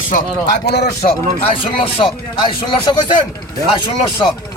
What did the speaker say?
আয় 1500, আয় 1600, আয় 1600 কইছেন, আয় 1600।